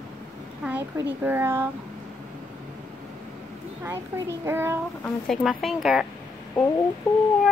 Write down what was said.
Hi, pretty girl. Hi, pretty girl. I'm gonna take my finger. Oh boy.